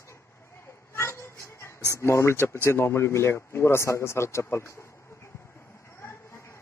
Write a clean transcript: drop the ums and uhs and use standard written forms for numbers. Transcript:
Normal चप्पल चाहिए, normal भी मिलेगा, पूरा सारा का सारा चप्पल।